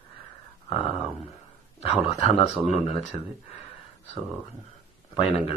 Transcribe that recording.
அவ்வளோதான் நான் சொல்லணும்னு நினச்சது. ஸோ பயணங்கள்.